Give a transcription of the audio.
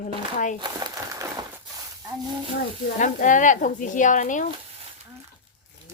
ขนมไทย อันนี้ น้ำนั่นแหละถุงสีเขียวนะนิ้ว